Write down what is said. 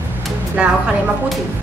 แล้วคราวนี้มาพูดถึง